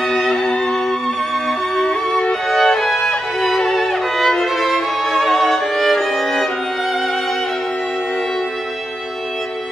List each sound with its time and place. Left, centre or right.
0.1 s music: centre
1.8 s music: left; by 6.5 s centre